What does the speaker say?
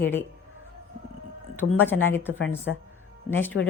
ಹೇಳಿ. ತುಂಬ ಚೆನ್ನಾಗಿತ್ತು friends. Next video.